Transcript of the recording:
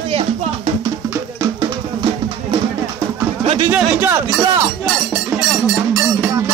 దించో దించో దించో.